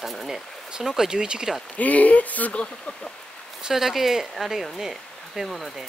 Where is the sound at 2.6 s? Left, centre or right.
Centre.